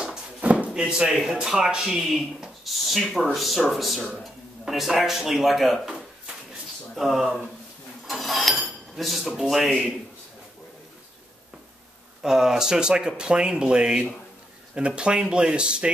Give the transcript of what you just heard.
It's a Hitachi Supersurfacer, and it's actually like a, this is the blade. So it's like a plane blade, and the plane blade is